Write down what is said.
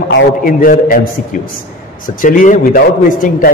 Out in their MCQs. So chaliye, without wasting time.